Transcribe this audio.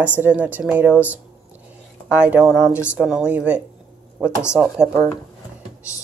Acid in the tomatoes. I don't. I'm just going to leave it with the salt, pepper.